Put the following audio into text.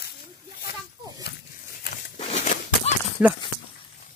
Lah.